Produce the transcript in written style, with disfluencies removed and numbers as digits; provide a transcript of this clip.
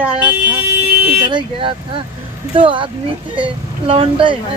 आया था, इधर ही गया था, दो आदमी थे, लौंडे हैं।